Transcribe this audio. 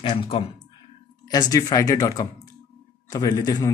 Com, sdfriday.com। तपाईहरुले देख्नुहुन्छ।